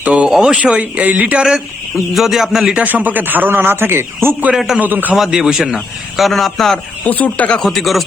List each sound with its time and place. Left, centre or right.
0.0 s speech: right
0.3 s speech: centre
0.5 s speech: centre
2.1 s a man's voice: centre
2.8 s a man's voice: right
4.5 s speech: centre
4.8 s a man's voice: right
5.1 s a man's voice: centre
7.1 s speech: left
7.6 s a man's voice: centre